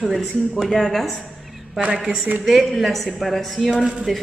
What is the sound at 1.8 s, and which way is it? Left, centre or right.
Speech, right.